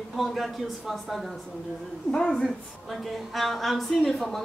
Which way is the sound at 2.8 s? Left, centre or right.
Centre.